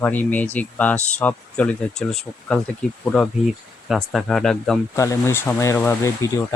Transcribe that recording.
Magic বাস সব চলে যাচ্ছিল। সকাল থেকে পুরো ভিড়, রাস্তাঘাট একদম। কালে মুই সময়ের অভাবে ভিডিওটা।